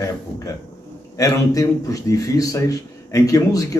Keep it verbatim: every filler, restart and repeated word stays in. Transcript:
Época. Eram tempos difíceis em que a música